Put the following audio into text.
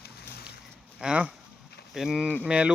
เอาเป็นแม่ลูก